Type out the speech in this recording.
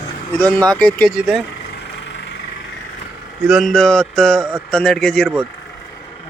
ಇದೊಂದು 4-5 ಕೆಜಿ ಇದೆ. ಇದೊಂದು 10-12 ಕೆಜಿ ಇರ್ಬೋದು.